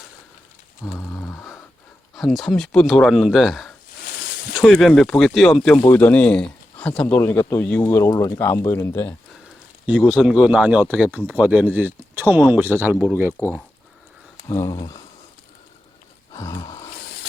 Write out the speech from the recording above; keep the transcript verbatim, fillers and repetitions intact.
어, 한 삼십 분 돌았는데 초입에 몇 폭이 띄엄띄엄 보이더니 한참 돌으니까 또 이국으로 올라오니까 안 보이는데, 이곳은 그 난이 어떻게 분포가 되는지 처음 오는 곳이라 잘 모르겠고, 어, 아.